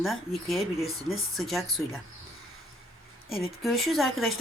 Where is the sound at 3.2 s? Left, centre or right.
Centre.